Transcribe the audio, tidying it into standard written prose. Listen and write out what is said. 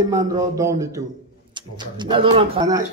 Манро дони ту. Надонам.